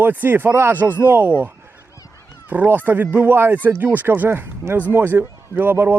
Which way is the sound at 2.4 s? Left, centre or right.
Right.